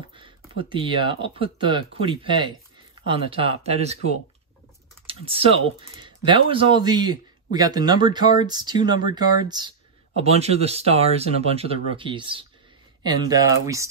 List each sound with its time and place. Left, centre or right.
0.1 s speech: centre